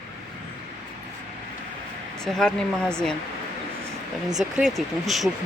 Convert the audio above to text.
Це гарний магазин. Та він закритий, тому що.